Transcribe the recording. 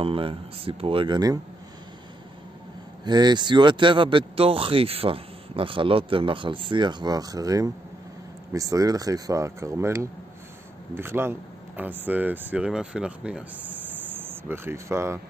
סיפורי גנים. סיורי טבע בתוך חיפה, נחל לוטם, נחל שיח ואחרים, מסביב לחיפה, הכרמל, בכלל. אז סיורים אפי נחמיאס בחיפה.